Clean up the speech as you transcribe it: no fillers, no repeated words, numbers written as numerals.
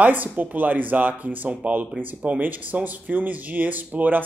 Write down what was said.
Vai se popularizar aqui em São Paulo principalmente, que são os filmes de exploração.